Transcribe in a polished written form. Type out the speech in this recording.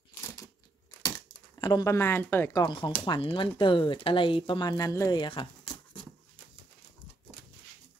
อารมณ์ประมาณเปิดกล่องของขวัญวันเกิดอะไรประมาณนั้นเลยอะค่ะ